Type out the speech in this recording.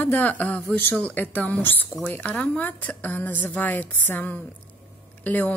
Вышел это мужской аромат, называется Leo.